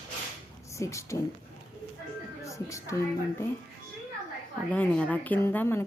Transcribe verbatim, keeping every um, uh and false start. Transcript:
Sixteen. Sixteen అంటే అర్థమైంది కదా? కింద మనకి.